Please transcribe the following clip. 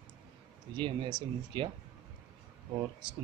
तो ये हमने ऐसे मूव किया और इसको।